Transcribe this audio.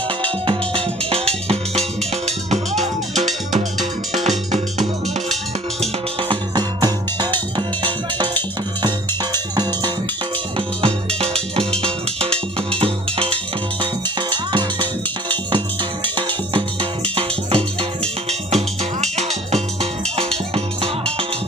(no speech)